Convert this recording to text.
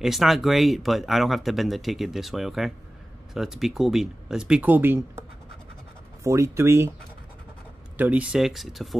It's not great, but I don't have to bend the ticket this way, okay? So let's be cool bean. Let's be cool bean. 43, 36. It's a